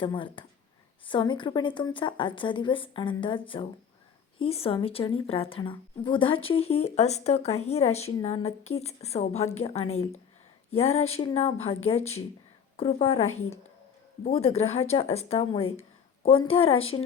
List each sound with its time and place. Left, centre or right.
0.0 s a woman's voice: centre
12.7 s speech: left
13.2 s a woman's voice: left
14.3 s a woman's voice: left